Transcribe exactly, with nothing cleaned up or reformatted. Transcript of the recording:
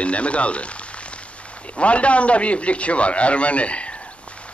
Elinde mi kaldı? Vallihan'da bir iplikçi var, Ermeni.